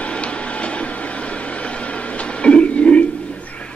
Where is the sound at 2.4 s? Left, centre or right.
Left.